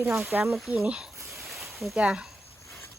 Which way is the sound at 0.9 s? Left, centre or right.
Centre.